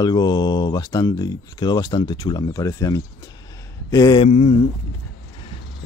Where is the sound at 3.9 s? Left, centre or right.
Centre.